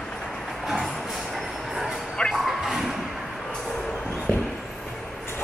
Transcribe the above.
あれ？